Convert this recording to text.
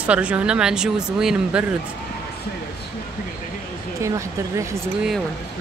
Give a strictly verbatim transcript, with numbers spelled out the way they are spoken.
تفرجوا هنا مع الجو زوين مبرد، كاين واحد الريح زويون.